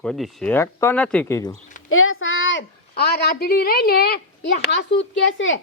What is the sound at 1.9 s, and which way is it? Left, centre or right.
Speech, left.